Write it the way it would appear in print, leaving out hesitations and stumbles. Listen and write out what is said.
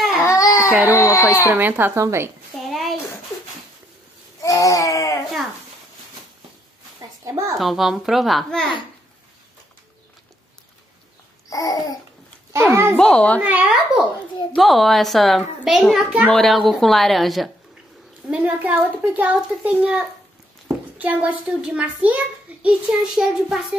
Quero uma pra experimentar também. Peraí. Tchau. Acho que é bom. Então vamos provar. Vamos. Boa. Não, ela é boa. Boa essa bem melhor que a morango com laranja. Melhor que a outra, porque a outra tinha gosto de massinha e tinha cheiro de pasta.